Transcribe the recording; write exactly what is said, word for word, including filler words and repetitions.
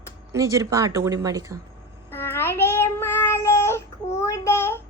ഇനി ഇജ്ജൊരു പാട്ടും കൂടി പാടിക്കാം. പാടേ മാലേ കൂടെ.